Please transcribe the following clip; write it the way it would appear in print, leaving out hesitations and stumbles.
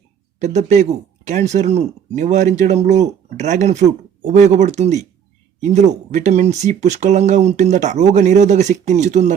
పెద్దపేగు క్యాన్సర్ను నివారించడంలో dragon fruit ఉపయోగపడుతుంది. ఇందులో విటమిన్ సి పుష్కలంగా ఉంటుందట. రోగ నిరోధక శక్తిని పెంచుతుందట.